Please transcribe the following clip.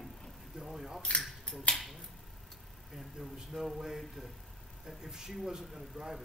The only option was to close the plant. And there was no way to, if she wasn't gonna drive it.